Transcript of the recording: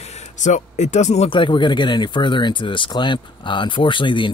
So it doesn't look like we're going to get any further into this clamp. Unfortunately, the